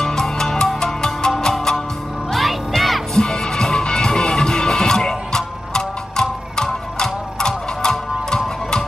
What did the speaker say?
つまずくたびに心を奮い立たせ。